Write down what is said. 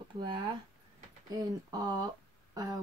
Up there in our